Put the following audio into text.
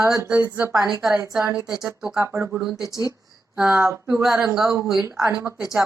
हळदीचं पाणी करायचं आणि त्याच्यात तो कापड बुडवून त्याची पिवळा रंग होईल आणि मग त्याची.